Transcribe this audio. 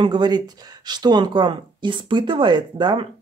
Говорить, что он к вам испытывает, да.